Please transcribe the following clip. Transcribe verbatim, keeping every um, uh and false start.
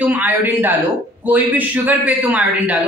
तुम आयोडीन डालो, कोई भी शुगर पे तुम आयोडीन डालो।